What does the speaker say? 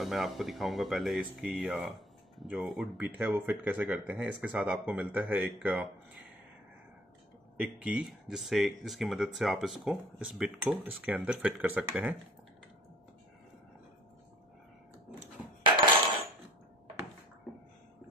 मैं आपको दिखाऊंगा पहले इसकी जो वुड बिट है वो फिट कैसे करते हैं। इसके साथ आपको मिलता है एक की जिसकी मदद से आप इस बिट को इसके अंदर फिट कर सकते हैं।